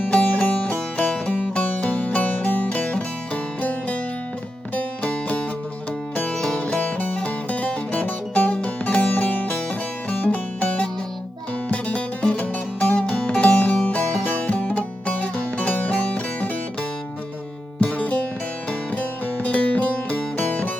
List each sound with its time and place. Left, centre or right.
0.1 s music: left
1.3 s music: left
2.6 s music: left
6.3 s music: centre
6.6 s music: left
14.7 s music: left
17.7 s music: left